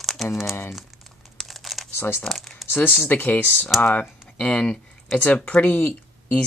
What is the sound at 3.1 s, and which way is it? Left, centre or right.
Speech, left.